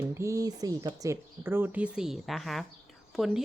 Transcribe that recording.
ที่ 4 กับ 7 รูดที่ 4 นะคะ ผลที่